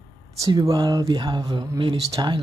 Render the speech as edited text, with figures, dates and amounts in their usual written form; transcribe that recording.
Cibibal, we have many style.